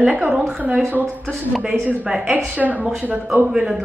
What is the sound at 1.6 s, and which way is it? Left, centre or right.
A woman's voice, right.